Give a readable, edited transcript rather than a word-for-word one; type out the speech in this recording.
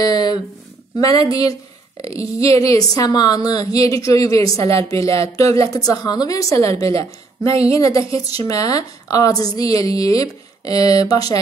Mənə deyir, yeri, səmanı, yeri göyü versələr belə, dövləti cahanı versələr belə, mən yenə də heç kimə acizlik eləyib baş.